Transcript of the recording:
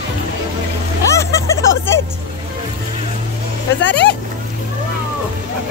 That was it. Was that it?